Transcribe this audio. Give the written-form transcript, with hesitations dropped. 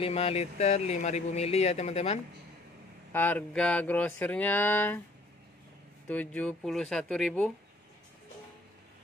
5 liter 5000 mili ya teman-teman. Harga grosirnya 71.000.